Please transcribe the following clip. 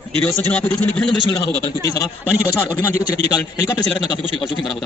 देवियों और सज्जनों, आपको देखने में विहंगम दृश्य मिल रहा होगा, परंतु तेज हवा, पानी की बौछार और विमान की उच्च गति के कारण हेलीकॉप्टर से लटकना काफी मुश्किल और जोखिम भरा होता।